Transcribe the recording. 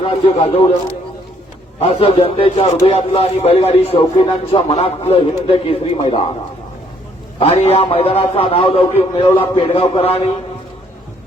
राज्य गाजवलं असं जनतेच्या हृदयातलं आणि बैलगाडी शौकीनांच्या मनातलं हिंद केसरी मैदान आणि या मैदानाचा नाव लौकिक मिळवला पेडगावकरांनी.